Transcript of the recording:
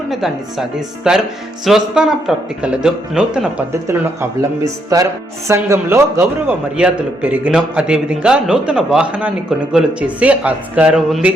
దాన్ని సాధిస్తారు. స్వస్థాన ప్రాప్తి కలదు. నూతన పద్ధతులను అవలంబిస్తారు. సంఘంలో గౌరవ మర్యాదలు పెరిగిన అదేవిధంగా నూతన వాహనాన్ని కొనుగోలు చేసే ఆస్కారం ఉంది.